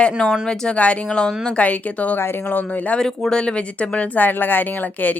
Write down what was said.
Non വെജോ കാര്യങ്ങളോ ഒന്നും കഴിക്കത്തോ കാര്യങ്ങളോ ഒന്നുമില്ല. അവർ കൂടുതൽ വെജിറ്റബിൾസ് ആയിട്ടുള്ള കാര്യങ്ങളൊക്കെ ആയിരിക്കും.